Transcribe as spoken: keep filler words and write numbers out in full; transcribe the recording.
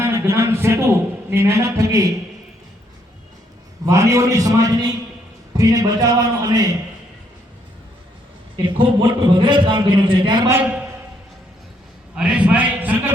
જ્ઞાન સેતુની મહેનત થકી વાલીઓની, સમાજની ફીને બચાવવાનું અને એ ખૂબ મોટું ભગીરથ કામ કર્યું છે. ત્યારબાદ હરેશભાઈ શંકર.